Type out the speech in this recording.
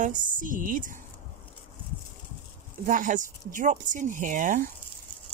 Seed that has dropped in here.